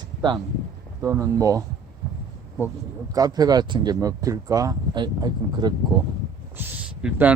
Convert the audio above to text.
식당 또는 뭐 카페 같은 게 먹힐까? 하여튼 그렇고 일단.